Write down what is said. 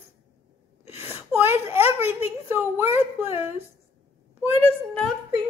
Why is everything so worthless? Why does nothing